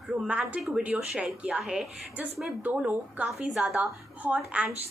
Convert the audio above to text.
Romantic video share किया है, जिसमें दोनों काफ़ी ज़्यादा हॉट एंड।